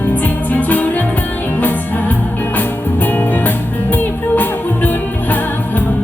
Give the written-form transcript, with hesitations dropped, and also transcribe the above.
จึงที่จูรักได้บูชา นี่เพราะว่าอุดหนุนพาความ